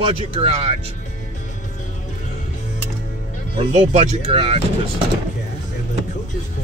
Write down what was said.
Budget garage. Or low budget garage.